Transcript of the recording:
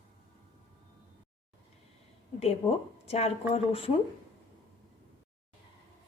দেব 4 কোয়া রসুন।